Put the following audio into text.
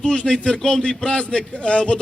Потужний церковний праздник.